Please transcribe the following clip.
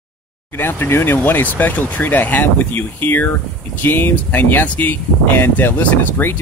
Good afternoon, and what a special treat I have with you here, James Haniewski. And listen, it's great to